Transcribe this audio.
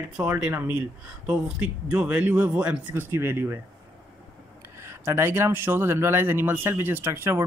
Salt in a meal, तो उसकी जो वैल्यू है वो MCQ की वैल्यू है। The diagram shows a generalized animal cell which structure would